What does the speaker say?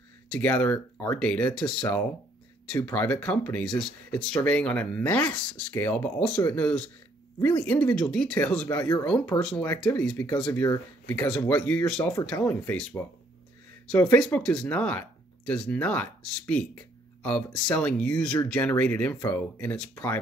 to gather our data to sell to private companies. It's surveying on a mass scale, but also it knows really individual details about your own personal activities because of what you yourself are telling Facebook. So Facebook does not speak of selling user-generated info in its private